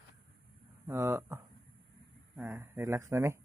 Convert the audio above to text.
Oh. Ah, relax na mi.